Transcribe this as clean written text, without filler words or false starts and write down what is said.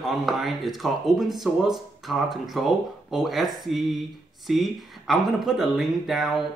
Online, it's called Open Source Car Control, OSCC. I'm gonna put a link down